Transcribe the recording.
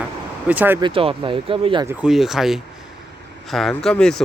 ไม่ใช่ไปจอดไหนก็ไม่อยากจะคุยกับใคร หางก็ไม่ส